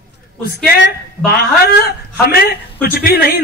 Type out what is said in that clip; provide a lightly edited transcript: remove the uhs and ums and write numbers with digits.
उसके बाहर हमें कुछ भी नहीं।